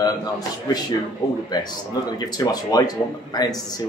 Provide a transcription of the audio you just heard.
I just wish you all the best. I'm not going to give too much away because I want the fans to see.